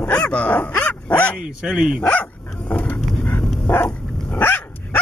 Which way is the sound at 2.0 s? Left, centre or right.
Centre.